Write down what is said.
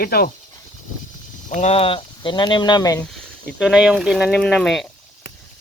Ito, mga tinanim namin, ito na yung tinanim namin.